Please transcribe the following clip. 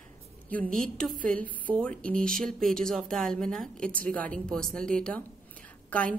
You need to fill 4 initial pages of the almanac. It's regarding personal data. Kind